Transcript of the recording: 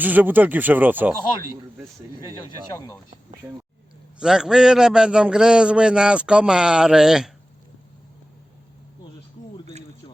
Że butelki przewrócą. Alkoholik. Wiedział, gdzie ciągnąć. Za chwilę będą gryzły nas komary. Możesz, kurde, nie wytrzymam.